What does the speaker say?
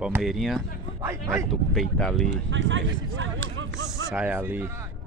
Palmeirinha mete o peito ali, sai ali.